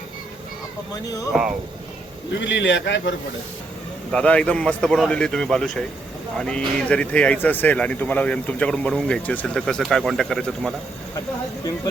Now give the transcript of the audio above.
Wow. तुम्ही लिहिले, काय फरक पडेल? दादा, एकदम मस्त बनवलेली तुम्ही बालुशाही. आणि जर इथे यायचं असेल आणि तुम्हाला तुमच्याकडून बनवून घ्यायची असेल तर कसं काय कॉन्टॅक्ट करायचं तुम्हाला? पिंपल.